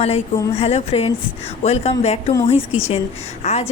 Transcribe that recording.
আলাইকুম। Hello friends, welcome back to Mohi's kitchen. আজ